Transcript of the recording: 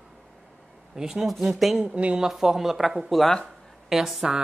A gente não tem nenhuma fórmula para calcular essa